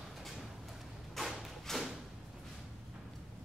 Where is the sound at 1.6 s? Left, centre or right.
Centre.